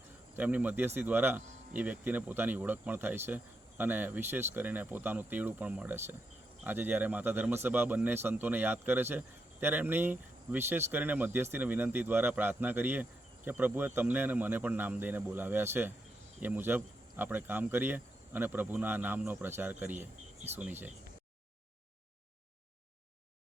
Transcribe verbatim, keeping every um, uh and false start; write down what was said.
તો એમની મધ્યસ્થી દ્વારા એ વ્યક્તિને પોતાની ઓળખ પણ થાય છે અને વિશેષ કરીને પોતાનું તેડું પણ મળે છે. આજે જ્યારે માતા ધર્મસભા બંને સંતોને યાદ કરે છે ત્યારે એમની વિશેષ કરીને મધ્યસ્થીની વિનંતી દ્વારા પ્રાર્થના કરીએ કે પ્રભુએ તમને અને મને પણ નામ દઈને બોલાવ્યા છે, એ મુજબ આપણે કામ કરીએ અને પ્રભુના નામનો પ્રચાર કરીએ. ઈસુની જય.